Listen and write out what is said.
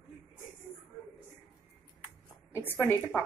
Mix பண்ணிட்டு பார்ப்போம்.